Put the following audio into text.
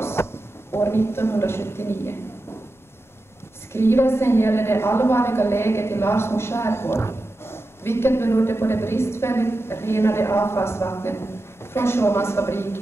År 1979. Skrivelsen gäller det allvarliga läget i Larsmo skärgård, vilket berodde på det bristfälligt renade avfallsvattnet från Sjömans fabrik.